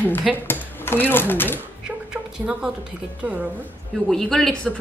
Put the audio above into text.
근데? 브이로그인데? 슉슉 지나가도 되겠죠, 여러분? 요거 이글립스.